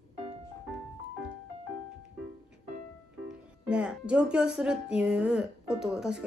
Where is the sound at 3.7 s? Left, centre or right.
Centre.